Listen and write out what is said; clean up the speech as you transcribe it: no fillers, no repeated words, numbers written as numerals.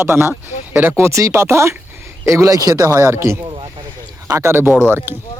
পাতা না, এটা কচি পাতা, এগুলাই খেতে হয় আর কি, আকারে বড় আর কি।